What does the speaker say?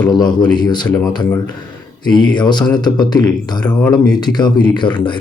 സ്വല്ലല്ലാഹു അലൈഹി വസല്ലമ തങ്ങൾ ഈ അവസാനത്തെ പത്തിൽ ധാരാളം ഇഅ്തികാഫ് ഇരിക്കാറുണ്ടായിരുന്നു.